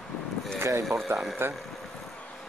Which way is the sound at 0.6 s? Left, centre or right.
Right.